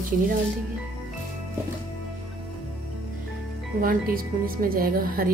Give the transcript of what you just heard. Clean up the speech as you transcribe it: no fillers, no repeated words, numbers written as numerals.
चीनी डाल देंगे। 1 टीस्पून इसमें जाएगा हरी।